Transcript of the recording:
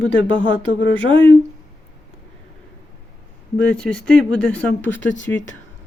Буде багато врожаю, буде цвісти і буде сам пустоцвіт.